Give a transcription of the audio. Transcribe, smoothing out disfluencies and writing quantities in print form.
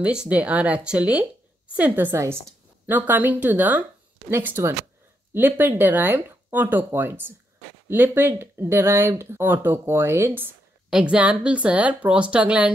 Which they are actually synthesized. Now coming to the next one, lipid derived autocoids. Lipid derived autocoids, examples are prostaglandin.